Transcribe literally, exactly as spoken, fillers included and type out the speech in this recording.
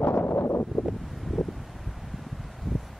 (no speech)